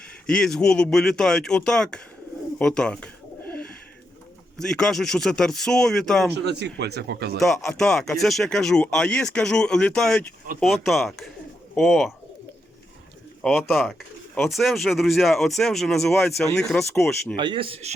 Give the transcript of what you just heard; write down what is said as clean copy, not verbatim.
Є голуби літають отак, отак. І кажуть, що це торцові там. Що на цих пальцях показати? Та, а так, а це ж я кажу. А є, кажу, літають отак. О. Отак. Оце вже, друзі, оце вже називається в них розкошні. А є.